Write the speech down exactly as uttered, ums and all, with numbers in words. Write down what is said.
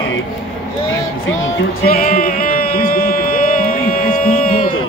Back to see the thirteen two record. Please welcome the Kearney High School Bulldogs.